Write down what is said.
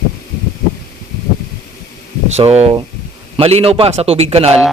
So, malinaw pa sa tubig kanal.